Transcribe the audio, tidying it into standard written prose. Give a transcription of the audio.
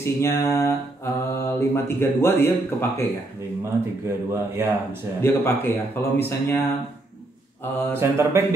Isinya 5-3-2 dia kepake ya. 5-3-2 ya bisa. Dia kepake ya. Kalau misalnya Center back.